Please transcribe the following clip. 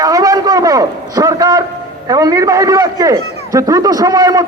আহ্বান করব সরকার এবং নির্বাহী বিভাগকে যে দ্রুত সময়ের মধ্যে।